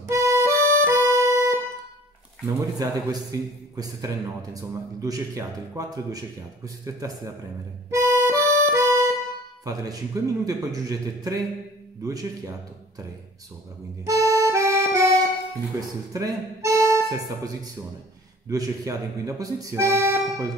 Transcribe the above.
Memorizzate queste tre note, insomma, il 2 cerchiato, il 4 e il 2 cerchiato, questi tre tasti da premere. Fatele 5 minuti e poi aggiungete 3, 2 cerchiato, 3 sopra, quindi questo è il 3, sesta posizione, 2 cerchiato in quinta posizione e poi il